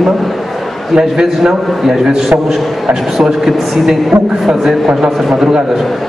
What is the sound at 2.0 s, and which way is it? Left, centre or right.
Speech, centre.